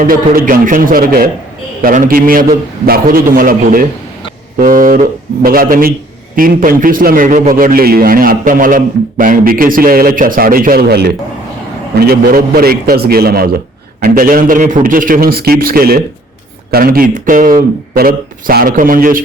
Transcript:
ते थोडं जंक्शनसारखं आहे, कारण की मी आता दाखवतो तुम्हाला पुढे. तर बघा, आता मी 3:25ला मेट्रो पकडलेली आणि आता मला BKCला यायला 4:30 झाले, म्हणजे बरोबर एक तास गेला माझा. आणि त्याच्यानंतर मी पुढचे स्टेशन स्किप्स केले, कारण की इतकं परत सारखं म्हणजे.